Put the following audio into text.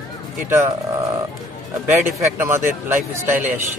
এটা bad effect আমাদের life স্টাইলে এসছে।